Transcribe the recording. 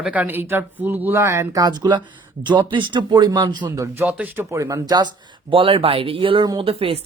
কারণ এইটার ফুলগুলা অ্যান্ড কাজগুলা যথেষ্ট পরিমাণ সুন্দর, যথেষ্ট পরিমাণ, জাস্ট বলার বাইরে। ইয়েলোর মধ্যে ফেস।